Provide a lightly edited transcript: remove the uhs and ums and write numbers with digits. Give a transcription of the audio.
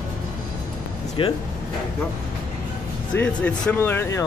It's good? Yep. See, it's similar, you know.